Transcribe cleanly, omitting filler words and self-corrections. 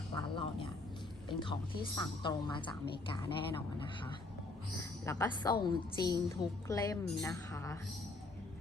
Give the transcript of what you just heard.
ร้านเราเนี่ยเป็นของที่สั่งตรงมาจากอเมริกาแน่นอนนะคะ แล้วก็ส่งจริงทุกเล่มนะคะ